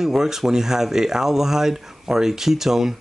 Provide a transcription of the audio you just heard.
It works when you have a aldehyde or a ketone.